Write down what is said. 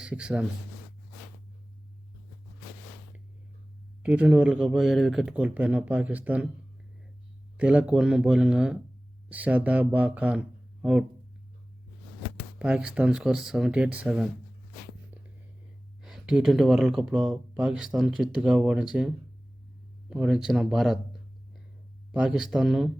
6 runs. T20 world కప్లో 7 wicket కోల్పోయిన Pakistan. Tilak Varma bowling Shadab Khan out. Pakistan score 78-7. T20 world కప్లో పాకిస్తాన్ చిత్తుగా ఓడించిన భారత్. పాకిస్తాన్ను.